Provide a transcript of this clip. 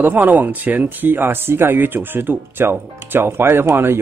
的话呢，往前踢啊，膝盖约90度，脚踝的话呢。